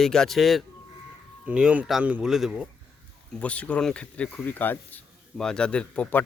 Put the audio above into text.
এই গাছের নিয়মটা আমি বলে দেব। বশীকরণ ক্ষেত্রে খুবই কাজ, বা যাদের প্রপার্টি।